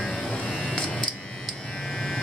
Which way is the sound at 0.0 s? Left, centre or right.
Centre.